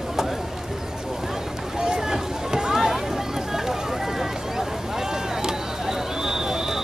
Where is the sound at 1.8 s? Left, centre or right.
Centre.